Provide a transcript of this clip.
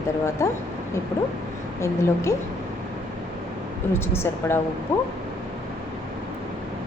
తర్వాత ఇప్పుడు ఇందులోకి రుచికి సరిపడా ఉప్పు.